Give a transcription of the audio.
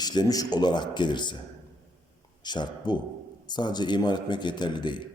İşlemiş olarak gelirse. Şart bu. Sadece iman etmek yeterli değil.